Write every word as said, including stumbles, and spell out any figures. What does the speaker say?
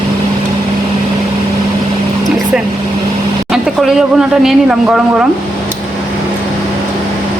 দেখছেন, একটা কলিজা ভুনাটা নিয়ে নিলাম গরম গরম।